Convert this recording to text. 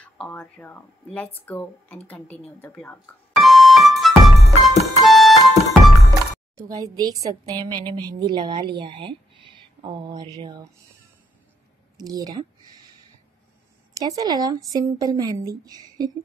और let's go and continue the blog. तो guys देख सकते हैं मैंने मेहंदी लगा लिया है और ये रहा। कैसा लगा सिंपल मेहंदी?